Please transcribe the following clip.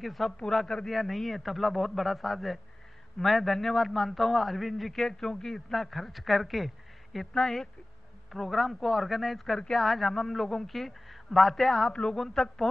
कि सब पूरा कर दिया, नहीं है, तबला बहुत बड़ा साज है। मैं धन्यवाद मानता हूँ अरविंद जी के, क्योंकि इतना खर्च करके, इतना एक प्रोग्राम को ऑर्गेनाइज करके आज हम लोगों की बातें आप लोगों तक पहुँच।